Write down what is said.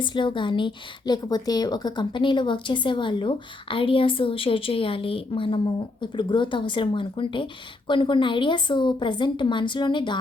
కానీ లేకపోతే ఒక కంపెనీలో వర్క్ చేసే వాళ్ళు ఐడియాస్ షేర్ చేయాలి, మనము ఇప్పుడు గ్రోత్ అవసరం అనుకుంటే కొన్ని కొన్ని ఐడియాస్ ప్రజెంట్ మనసులోనే.